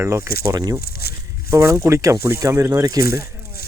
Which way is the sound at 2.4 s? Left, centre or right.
Right.